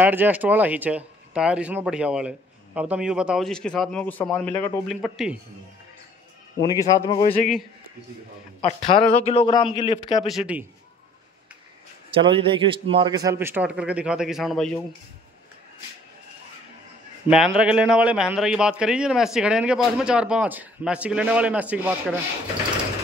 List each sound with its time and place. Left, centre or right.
0.0 s speech: centre
6.6 s speech: centre
8.5 s a man's voice: left
10.2 s speech: centre
12.1 s a man's voice: right; by 15.0 s centre
17.3 s speech: centre